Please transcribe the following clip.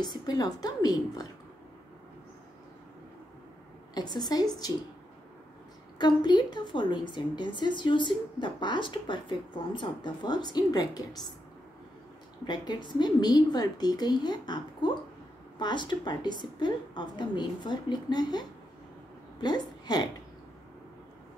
Participle of the main verb. Exercise G. Complete the following sentences using the past perfect forms of the verbs in brackets. Brackets में main verb दी गई है, आपको past participle of the main verb लिखना है plus had.